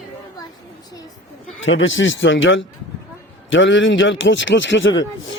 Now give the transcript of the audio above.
Başka bir şey istiyorum. Tebeşir istiyorsun gel. Gel vereyim gel koş koş koş hadi.